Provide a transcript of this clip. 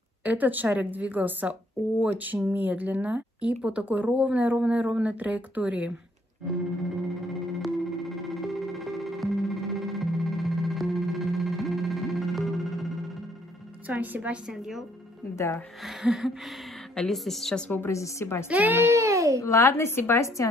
Этот шарик двигался очень медленно и по такой ровной-ровной-ровной траектории. С вами Себастьян делал. Да. Алиса сейчас в образе Себастьяна. Эй! Ладно, Себастьян.